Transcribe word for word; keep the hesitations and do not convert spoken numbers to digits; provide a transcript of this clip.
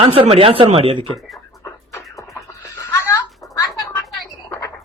Answer ಮಾಡಿ, answer ಮಾಡಿ ಅದಕ್ಕೆ. ಹಲೋ, ಆನ್ಸರ್ ಮಾಡ್ತಾ ಇದ್ದೀನಿ.